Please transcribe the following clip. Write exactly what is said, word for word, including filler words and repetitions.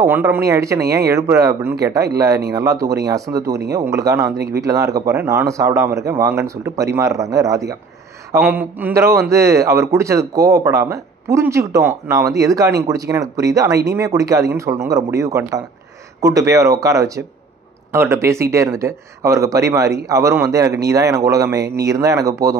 ஒன்றரை மணி ஆயிடுச்சு, என்னை ஏன் எழுப்புற அப்படின்னு கேட்டால், இல்லை நீங்கள் நல்லா தூங்குறீங்க, அசந்து தூங்குறீங்க, உங்களுக்காக நான் வந்து இன்றைக்கி வீட்டில் தான் இருக்க போகிறேன், நானும் சாப்பிடாம இருக்கேன், வாங்கன்னு சொல்லிட்டு பரிமாறுறாங்க ராதிகா. அவங்க இந்த தடவை வந்து அவர் குடித்ததுக்கு கோவப்படாமல் புரிஞ்சுக்கிட்டோம், நான் வந்து எதுக்காக நீங்கள் குடிச்சிங்கன்னு எனக்கு புரியுது, ஆனால் இனிமே குடிக்காதீங்கன்னு சொல்லணுங்கிற முடிவுக்கு வந்துட்டாங்க. கூட்டு போய் அவரை உட்கார வச்சு அவர்கிட்ட பேசிக்கிட்டே இருந்துட்டு அவருக்கு பரிமாறி, அவரும் வந்து எனக்கு நீ தான் எனக்கு உலகமே, நீ இருந்தால் எனக்கு போதும்.